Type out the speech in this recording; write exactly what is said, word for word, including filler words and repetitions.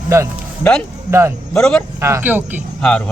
Done. Done. Done. બરોબર. હા. Okay okay. સારું.